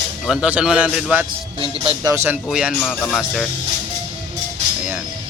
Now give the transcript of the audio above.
1,100 watts, 25,000 po yan mga kamaster. Ayan.